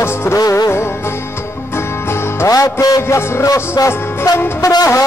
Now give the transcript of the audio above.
Mostró aquellas rosas tempranas.